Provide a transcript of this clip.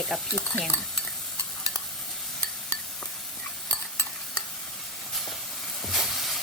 กับพริกแห้ง